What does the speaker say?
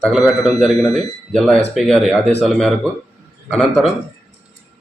తగలబెట్టడం జరిగినది జిల్లా ఎస్పీ గారి ఆదేశాల మేరకు. అనంతరం.